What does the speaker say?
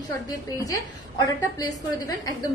Screenshot দিয়ে পেজে অর্ডারটা প্লেস করে দিবেন একদম।